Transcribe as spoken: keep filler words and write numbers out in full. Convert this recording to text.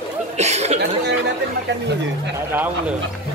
Nasi Datin makan ni je. Tak tahu lah.